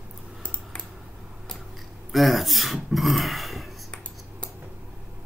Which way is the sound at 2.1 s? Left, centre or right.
Centre.